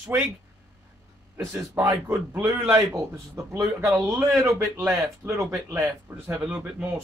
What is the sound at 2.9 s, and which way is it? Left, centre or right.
Speech, right.